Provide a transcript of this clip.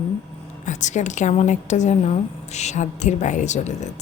আজকাল কেমন একটা যেন সাধ্যের বাইরে চলে যাচ্ছে।